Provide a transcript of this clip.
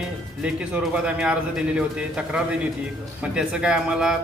लेखी स्वरूपात आम्ही अर्ज दिलेले होते, तक्रार दिली होती, पण त्याचं काय आम्हाला.